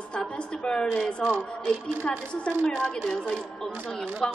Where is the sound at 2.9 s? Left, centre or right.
Centre.